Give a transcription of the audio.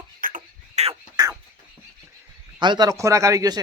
હાલ તારો ખોરાક આવી ગયો છે.